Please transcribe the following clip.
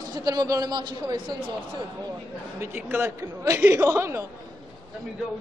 Že ten mobil nemá čichový senzor, ty vole. By ti kleknul. Jo no. Tam někdo.